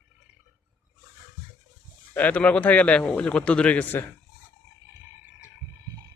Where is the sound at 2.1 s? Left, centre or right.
Centre.